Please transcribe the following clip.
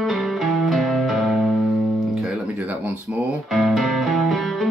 Okay, let me do that once more.